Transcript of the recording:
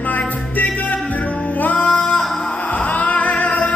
Might take a little while.